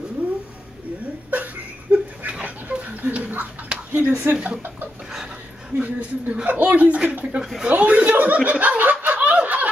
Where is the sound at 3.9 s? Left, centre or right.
Right.